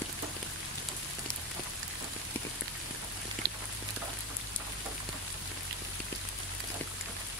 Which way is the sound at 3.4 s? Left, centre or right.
Right.